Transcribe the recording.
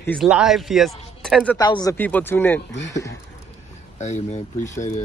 He's live. He has tens of thousands of people tune in. Hey, man, appreciate it.